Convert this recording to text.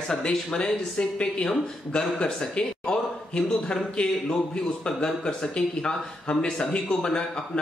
ऐसा देश बनाएं जिससे पे कि हम गर्व कर सकें और हिंदू धर्म के लोग भी उस पर गर्व कर सकें कि हाँ, हमने सभी को बना अपना।